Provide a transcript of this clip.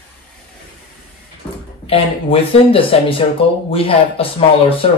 And within the semicircle, we have a smaller circle.